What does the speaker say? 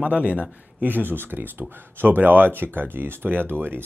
Madalena e Jesus Cristo, sobre a ótica de historiadores.